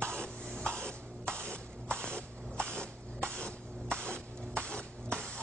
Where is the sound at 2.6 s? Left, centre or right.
Left.